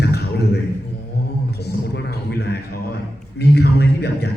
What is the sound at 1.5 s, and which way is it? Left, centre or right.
A man's voice, left.